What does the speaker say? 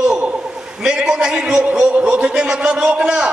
मेरे को नहीं रोधते मतलब रोकना।